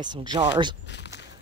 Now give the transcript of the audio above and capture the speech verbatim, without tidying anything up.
Some jars.